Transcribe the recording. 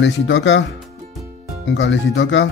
Cablecito acá, un cablecito acá.